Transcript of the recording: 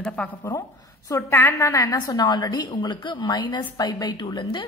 பார்க்க போறோம். ஸோ டேன்னா நான் என்ன சொன்னேன் ஆல்ரெடி உங்களுக்கு -π/2லேருந்து.